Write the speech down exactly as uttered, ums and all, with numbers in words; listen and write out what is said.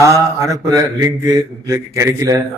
நான் அனுப்புற லிங்க் உங்களுக்கு கிடைக்கல.